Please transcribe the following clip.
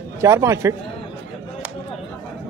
4-5 feet.